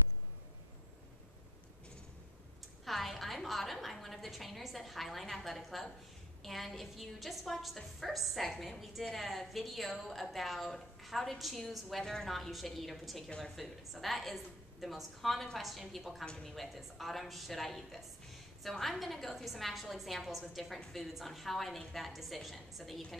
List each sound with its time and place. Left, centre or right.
2.8 s a woman's voice: centre